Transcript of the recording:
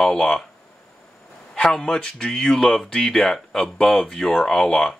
Allah? How much do you love Deedat above your Allah?